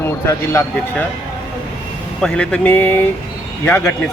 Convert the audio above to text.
मोर्चा जिल्हाध्यक्ष. पहिले तर मी या घटनेचा.